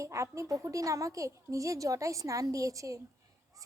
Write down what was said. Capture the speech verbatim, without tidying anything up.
আপনি বহুদিন আমাকে নিজের জটায় স্নান দিয়েছেন।